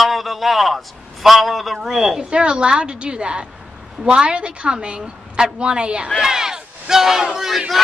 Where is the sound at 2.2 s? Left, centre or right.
Right.